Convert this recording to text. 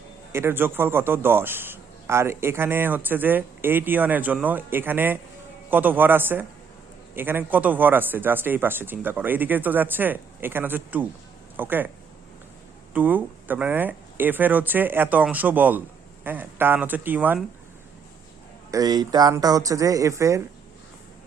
এটার যোগফল কত? 10। আর এখানে হচ্ছে যে এই টি ওয়ানের জন্য এখানে কত ভর আছে? এখানে কত ভর আছে? জাস্ট এই পাশে চিন্তা করো, এইদিকে তো যাচ্ছে, এখানে হচ্ছে 2, ওকে, 2। তার মানে এফ এর হচ্ছে এত অংশ বল, হ্যাঁ, টান হচ্ছে টি ওয়ান, এই টানটা হচ্ছে যে এফ এর।